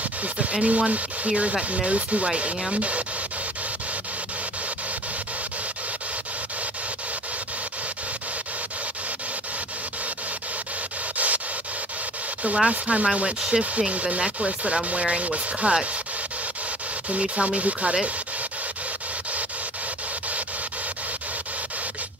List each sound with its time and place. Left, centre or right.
0.2 s speech: right
11.1 s rub: right
12.6 s speech: right
17.1 s speech: right